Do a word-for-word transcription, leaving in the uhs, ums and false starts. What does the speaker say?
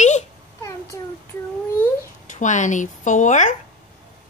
One, two, three. Twenty-four.